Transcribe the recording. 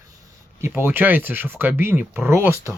І виходить, що в кабіні просто.